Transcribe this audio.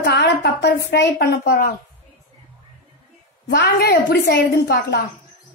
காடை pepper fry பண்ண போறோம். வாங்க எப்படி செய்யறதுன்னு பார்க்கலாம்.